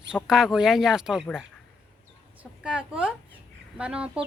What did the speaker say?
సుక్కాకు ఏం చేస్తావు ఇప్పుడు? సుక్కాకు మనం.